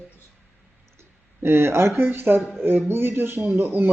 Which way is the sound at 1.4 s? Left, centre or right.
Right.